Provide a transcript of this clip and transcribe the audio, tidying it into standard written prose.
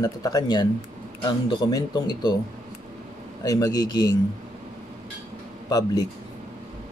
Natatakan yan, ang dokumentong ito ay magiging public.